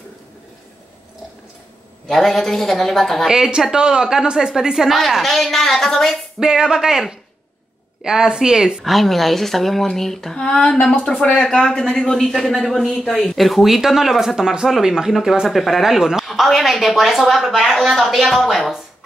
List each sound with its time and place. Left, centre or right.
2.0 s speech: centre
3.3 s a woman's voice: centre
4.9 s speech: centre
6.4 s a woman's voice: centre
8.8 s a woman's voice: centre